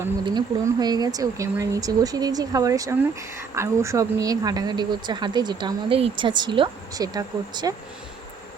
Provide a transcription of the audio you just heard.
জন্মদিনে পূরণ হয়ে গেছে। ওকে আমরা নিচে বসিয়ে দিয়েছি খাবারের সামনে, আর ও সব নিয়ে ঘাটাঘাটি করছে হাতে, যেটা আমাদের ইচ্ছা ছিল সেটা করছে।